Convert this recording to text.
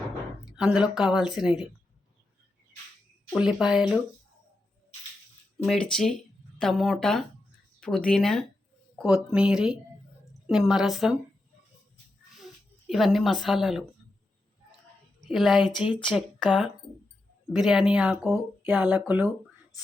అందులో కావాల్సినది ఉల్లిపాయలు, మిర్చి, టమోటా, పుదీనా, కొత్తిమీర, నిమ్మరసం, ఇవన్నీ మసాలాలు. ఇలాచీ, చెక్క, బిర్యానీ ఆకు, యాలకులు.